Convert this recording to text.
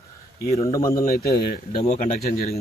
ఈ రెండు మందులను అయితే డెమో కండక్ట్ చేయడం జరిగింది.